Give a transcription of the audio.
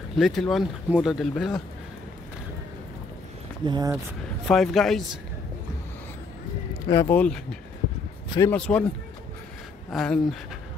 Little one, Moda del Bella. You have Five Guys. We have all famous one and.